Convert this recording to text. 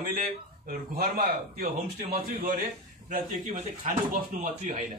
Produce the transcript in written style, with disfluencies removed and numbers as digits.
हामीले घरमा त्यो होमस्टे मात्रै गरे र त्यो के भन्छ खानु बस्नु मात्रै होइन।